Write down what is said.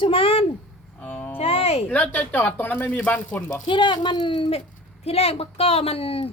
สุมาน อ๋อ ใช่ แล้วจะจอดตรงนั้นไม่มีบ้านคนบ่ ที่แรกมันก็มัน